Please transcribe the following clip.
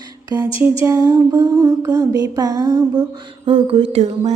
কাছে যাব কবে পাবো ওগো তোমার।